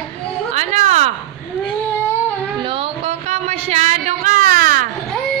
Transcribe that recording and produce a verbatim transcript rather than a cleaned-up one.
Ano? Loko ka, masyado ka.